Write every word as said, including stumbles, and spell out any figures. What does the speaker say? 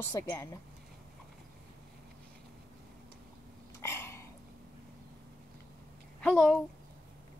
Again. Hello.